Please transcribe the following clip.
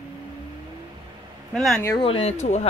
Milan, you're rolling it too hard.